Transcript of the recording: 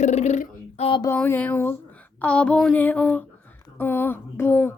Abone ol. Abone ol. Abone.